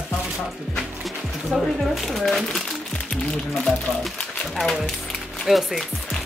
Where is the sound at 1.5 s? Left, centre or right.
Centre.